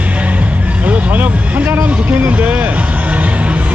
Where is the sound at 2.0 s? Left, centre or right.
Right.